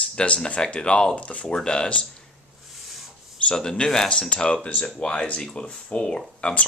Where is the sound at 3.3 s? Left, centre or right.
Centre.